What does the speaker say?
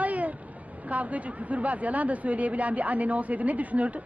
Hayır. Kavgacı, küfürbaz, yalan da söyleyebilen bir annen olsaydı ne düşünürdün?